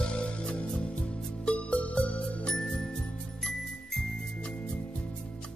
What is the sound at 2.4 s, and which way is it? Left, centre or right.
Music, left.